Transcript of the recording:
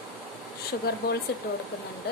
Sugar balls ഇട്ട് കൊടുക്കുന്നുണ്ട്.